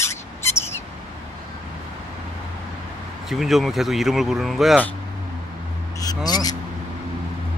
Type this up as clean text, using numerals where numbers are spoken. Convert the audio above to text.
기분 좋으면 계속 이름을 부르는 거야? 어?